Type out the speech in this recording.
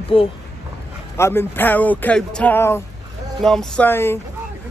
People, I'm in Parow, Cape Town. You know what I'm saying?